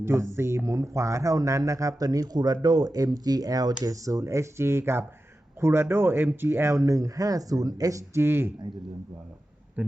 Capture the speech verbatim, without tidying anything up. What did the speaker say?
จุดสี่หมุนขวาเท่านั้นนะครับ ตัวนี้ Curado เอ็ม จี แอล เจ็ดสิบ เอช จี กับ Curado เอ็ม จี แอล หนึ่งห้าศูนย์ เอช จี ไอ้จะเลื่อนกว่าแล้ว